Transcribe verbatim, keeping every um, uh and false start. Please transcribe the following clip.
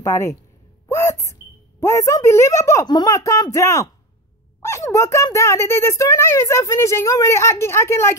Party. What? But it's unbelievable. Mama, calm down. But calm down. The, the, the story now you finished and you're already acting, acting like.